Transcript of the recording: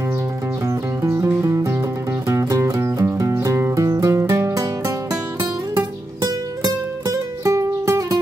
(no speech)